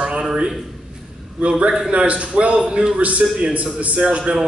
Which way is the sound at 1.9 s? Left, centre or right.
Right.